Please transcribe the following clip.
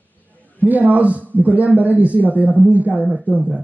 Milyen az, mikor egy ember egész életének a munkája megy tönkre?